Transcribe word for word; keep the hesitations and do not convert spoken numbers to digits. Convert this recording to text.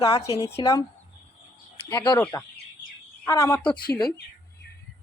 গাছ এনেছিলাম এগারোটা, আর আমার তো ছিলই।